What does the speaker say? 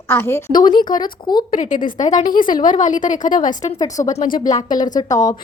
आहे. दोन्ही खरंच खूप प्रिटी दिसत आहेत आणि ही सिल्वरवाली तर एखाद्या वेस्टर्न फिटसोबत, म्हणजे ब्लॅक कलरचं टॉप.